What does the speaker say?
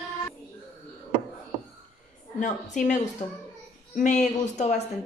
No, sí me gustó. Me gustó bastante.